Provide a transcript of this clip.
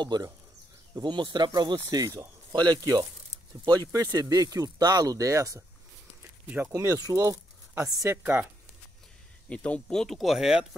Abóbora, eu vou mostrar para vocês, ó. Olha aqui, ó. Você pode perceber que o talo dessa já começou a secar. Então o ponto correto.